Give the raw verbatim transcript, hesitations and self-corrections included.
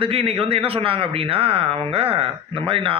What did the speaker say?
அதுக்கு இன்றைக்கி வந்து என்ன சொன்னாங்க அப்படின்னா, அவங்க இந்த மாதிரி நான்.